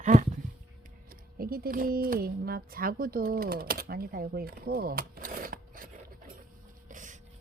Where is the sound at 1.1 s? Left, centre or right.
Right.